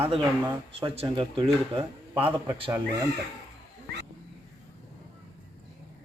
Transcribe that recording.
ಪಾದಗಳನ್ನ ಸ್ವಚ್ಛಂಗ ತೊಳೆಯೋದಕ್ಕೆ ಪಾದ ಪ್ರಕ್ಷಾಳನೆ ಅಂತ.